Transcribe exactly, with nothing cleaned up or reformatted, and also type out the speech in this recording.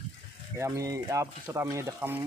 এই আমি ইয়াৰ পিছত আমি দেখাম।